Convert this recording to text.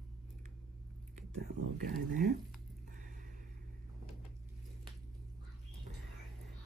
Get that little guy there.